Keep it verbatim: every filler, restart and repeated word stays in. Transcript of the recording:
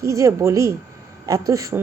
কী যে বলি, এত সুন্দর।